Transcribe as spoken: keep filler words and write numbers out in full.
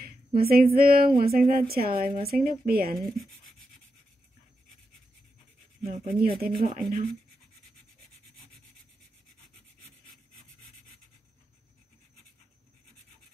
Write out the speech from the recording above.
Màu xanh dương, màu xanh da trời, màu xanh nước biển. Nó có nhiều tên gọi không?